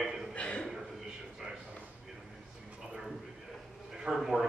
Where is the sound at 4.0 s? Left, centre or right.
Centre.